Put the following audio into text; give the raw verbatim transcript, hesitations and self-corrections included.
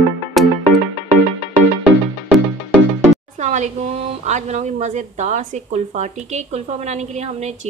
अस्सलाम वालेकुम। आज बनाऊंगी मज़ेदार से कुल्फ़ा। ठीक है, कुल्फ़ा बनाने के लिए हमने।